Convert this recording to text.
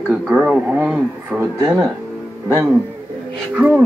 A girl home for dinner, then screw.